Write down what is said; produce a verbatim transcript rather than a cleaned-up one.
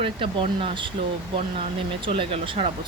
একটা বন্যা আসলো, বন্যা নেমে চলে গেল সারা বছর।